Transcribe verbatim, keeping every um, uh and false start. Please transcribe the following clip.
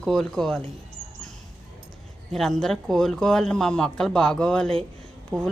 కోలుకోవాలి. మీరందరూ కోలుకోవాలి, మా మొక్కలు బాగోవాలి, పువ్వులు.